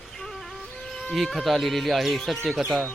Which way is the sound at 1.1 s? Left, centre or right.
Centre.